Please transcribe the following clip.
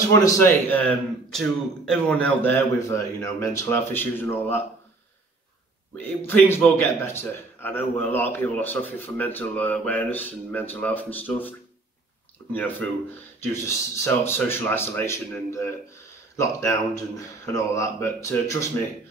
Just want to say to everyone out there with mental health issues and all that, things will get better. I know a lot of people are suffering from mental awareness and mental health and stuff, you know, due to social isolation and lockdowns and all that. But trust me,